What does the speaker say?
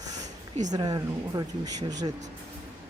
W Izraelu urodził się Żyd.